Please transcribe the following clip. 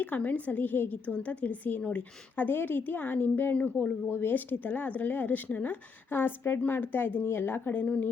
ಕಮೆಂಟ್ಸಲ್ಲಿ ಹೇಗಿತ್ತು ಅಂತ ತಿಳಿಸಿ ನೋಡಿ. ಅದೇ ರೀತಿ ಆ ನಿಂಬೆಹಣ್ಣು ಹೋಳು ವೇಸ್ಟ್ ಇತ್ತಲ್ಲ, ಅದರಲ್ಲೇ ಅರಿಶಿನ ಸ್ಪ್ರೆಡ್ ಮಾಡ್ತಾ ಇದ್ದೀನಿ ಎಲ್ಲ ಕಡೆಯೂ.